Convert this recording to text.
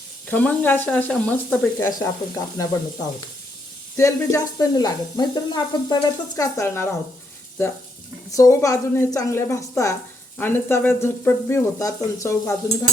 खमंग अशा अशा मस्तपैकी अशा आपण कापण्या बनवत आहोत. तेल बी जास्त नाही लागत मैत्रिणी, आपण तव्यातच का तळणार आहोत. तर चव बाजूने चांगल्या भाजता आणि तव्यात झटपट बी होतात आणि चव बाजूने.